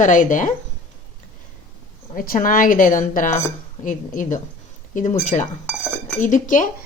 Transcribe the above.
ಥರ ಇದೆ, ಚೆನ್ನಾಗಿದೆ ಇದೊಂಥರ. ಇದು ಮುಚ್ಚಳ ಇದಕ್ಕೆ.